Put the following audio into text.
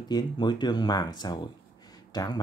Tiên môi trường mạng xã hội, trang.